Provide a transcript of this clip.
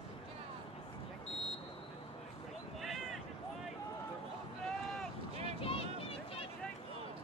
Get it, Jake! Get it, Jake!